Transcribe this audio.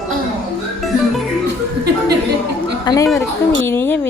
அனைவருக்கும் இனிய.